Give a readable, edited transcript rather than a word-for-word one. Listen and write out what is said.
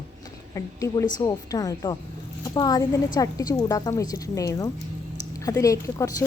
അടിപൊളി സോഫ്റ്റാണ് കേട്ടോ. അപ്പോൾ ആദ്യം തന്നെ ചട്ടി ചൂടാക്കാൻ വെച്ചിട്ടുണ്ടായിരുന്നു. അതിലേക്ക് കുറച്ച്